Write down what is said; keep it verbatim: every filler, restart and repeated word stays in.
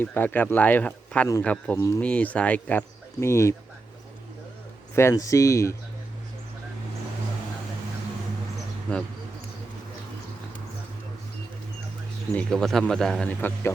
ปลากัดหลายพันธุ์ครับผมมีสายกัดมี แฟนซี ครับ นี่ก็ว่าธรรมดานี่ผักจอก